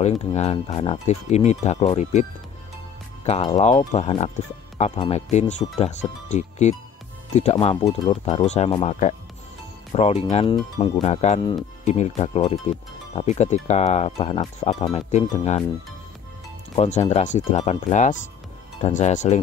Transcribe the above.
Dengan bahan aktif imidacloprid. Kalau bahan aktif abamectin sudah sedikit tidak mampu dulur, baru saya memakai rollingan menggunakan imidacloprid. Tapi ketika bahan aktif abamectin dengan konsentrasi 18 dan saya seling